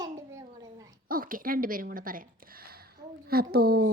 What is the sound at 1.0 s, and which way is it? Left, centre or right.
A child's voice, right.